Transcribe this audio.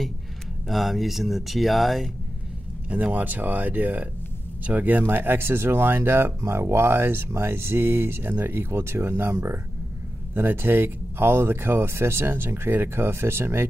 Using the TI, and then watch how I do it. So again, my X's are lined up, my Y's, my Z's, and they're equal to a number. Then I take all of the coefficients and create a coefficient matrix.